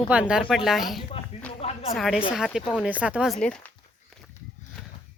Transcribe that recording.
खूप अंधार पडला आहे. 6:30 ते 6:45 वाजलेत.